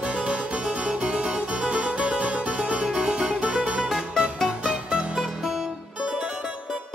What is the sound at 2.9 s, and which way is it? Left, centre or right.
Music, right.